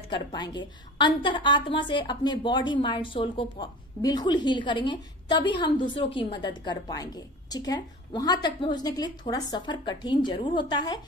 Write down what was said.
कर पाएंगे। अंतर आत्मा से अपने body mind soul को बिल्कुल हील करेंगे, तभी हम दूसरों की मदद कर पाएंगे। ठीक है, वहां तक पहुंचने के लिए थोड़ा सफर कठिन जरूर होता है।